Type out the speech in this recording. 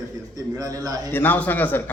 ते मिळालेलं आहे. ते नाव सांगा सर.